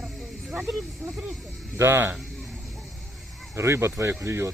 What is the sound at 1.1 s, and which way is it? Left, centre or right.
Speech, centre.